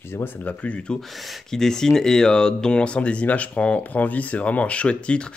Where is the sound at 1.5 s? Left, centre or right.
Centre.